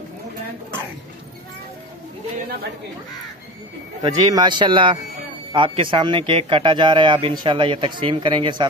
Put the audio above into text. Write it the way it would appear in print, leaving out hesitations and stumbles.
तो जी माशाल्लाह आपके सामने केक काटा जा रहा है। अब इंशाल्लाह ये तकसीम करेंगे सब।